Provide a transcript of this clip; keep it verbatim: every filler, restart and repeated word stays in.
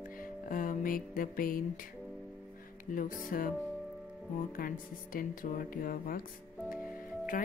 uh, make the paint looks uh, more consistent throughout your works. Try.